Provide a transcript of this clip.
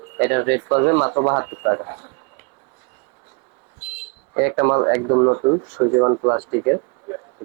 এটার রেট পড়বে মাত্র 72 টাকা। এই একটা মাল একদম নতুন, সূর্যবান প্লাস্টিকের।